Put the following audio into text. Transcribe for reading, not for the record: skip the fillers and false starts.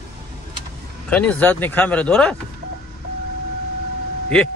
Кани, задний камера дорад?